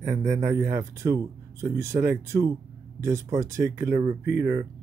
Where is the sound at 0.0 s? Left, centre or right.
Centre.